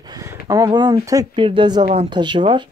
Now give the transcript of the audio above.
Ama bunun tek bir dezavantajı var.